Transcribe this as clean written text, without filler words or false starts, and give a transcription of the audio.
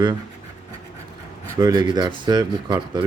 Böyle giderse bu kartları